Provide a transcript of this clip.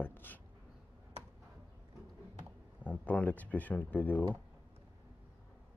On prend l'expression du PDO.